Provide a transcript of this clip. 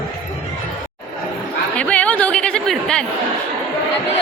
हे बघ, हे बघ, दोघे कसे फिरतात.